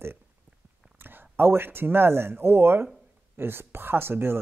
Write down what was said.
It. أو احتمالا, or is possibility.